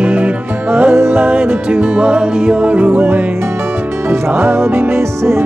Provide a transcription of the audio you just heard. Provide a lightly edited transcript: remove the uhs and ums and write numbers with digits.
A line or two while you're away, 'cause I'll be missing.